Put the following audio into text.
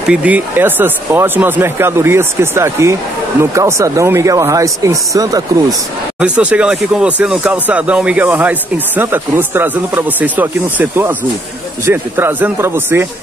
Pedir essas ótimas mercadorias que está aqui no Calçadão Miguel Arraes, em Santa Cruz. Eu estou chegando aqui com você no Calçadão Miguel Arraes, em Santa Cruz, trazendo para você, estou aqui no setor azul. Gente, trazendo para você